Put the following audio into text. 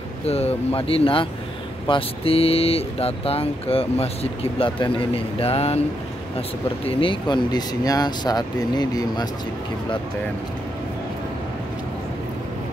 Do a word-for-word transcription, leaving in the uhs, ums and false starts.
Ke Madinah pasti datang ke Masjid Qiblatain ini, dan eh, seperti ini kondisinya saat ini di Masjid Qiblatain.